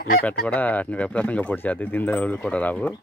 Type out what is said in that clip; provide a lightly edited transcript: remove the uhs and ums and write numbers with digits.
ఈ పెట్ట కూడా వాటిని విపరీతంగా పొడిచేది, దీని కూడా రావు.